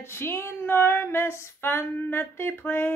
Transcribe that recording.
Ginormous fun that they play.